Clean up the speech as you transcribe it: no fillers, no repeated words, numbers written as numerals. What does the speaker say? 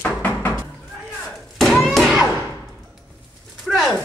Frère.